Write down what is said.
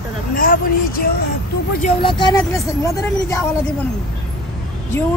नाही, पण ही तू पण जेवला का नाही? तुला सांगला तर मी जेवायला ते बनवून जेवून.